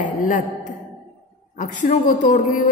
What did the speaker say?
लत। अक्षरों को तोड़ के।